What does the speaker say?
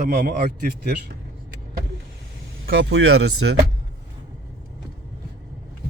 Tamamı aktiftir. Kapı uyarısı.